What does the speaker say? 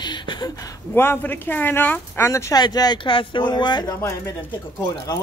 Go on for the car now and try drive across the road. Hold on, see the man made them take a corner.